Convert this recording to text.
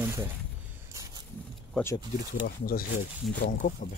Qua c'è addirittura, non so se c'è un tronco, vabbè.